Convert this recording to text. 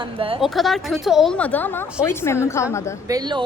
O kadar kötü olmadı ama o hiç memnun kalmadı. Belli.